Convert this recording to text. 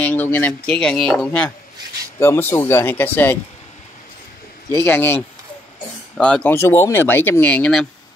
Ngang luôn nha anh em, chế ra ngang luôn ha. Komatsu G2KC chế ra ngang. Rồi con số 4 này 700 ngàn nha anh em.